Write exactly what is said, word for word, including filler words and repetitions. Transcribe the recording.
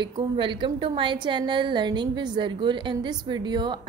Welcome to my channel Learning with Zargul. In this video